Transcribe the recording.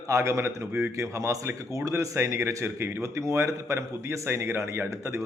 ആഗമനത്തിന് ഉപയോഗിക്കുകയും ഹമാസിലേക്ക് കൂടുതൽ സൈനികരെ ചേർക്കുകയും 23,000-ൽ പരം പുതിയ സൈനികരാണ് ഈ അടുത്ത